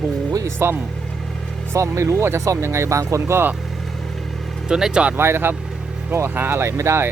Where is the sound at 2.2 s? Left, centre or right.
Right.